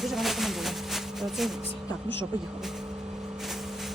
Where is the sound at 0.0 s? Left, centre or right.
Centre.